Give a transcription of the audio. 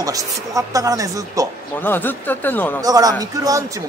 がしつこかったからね、ずっと。もうなんかずっとやってんのはなんか、だからミクルアンチも。